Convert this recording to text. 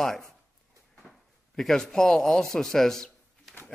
Life. Because Paul also says,